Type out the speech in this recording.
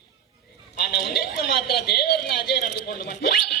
ಅಣ್ಣ ಒಂದಕ್ಕೆ ಮಾತ್ರ ದೇವರನ್ನ ಅಜಯ ನಡೆದುಕೊಂಡು.